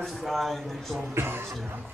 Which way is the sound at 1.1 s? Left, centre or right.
Right.